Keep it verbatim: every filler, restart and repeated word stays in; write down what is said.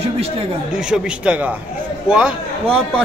দুইশো বিশ টাকা। দুইশো বিশ টাকা। পোয়া? পোয়া।